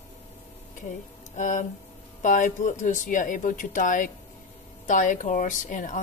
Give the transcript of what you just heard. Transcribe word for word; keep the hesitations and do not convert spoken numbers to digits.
Okay. Um, by Bluetooth, you are able to dial, dial calls and.